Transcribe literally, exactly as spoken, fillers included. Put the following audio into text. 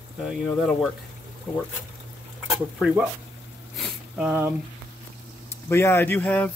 Uh, you know, that'll work. It'll work, work pretty well. Um, but yeah, I do have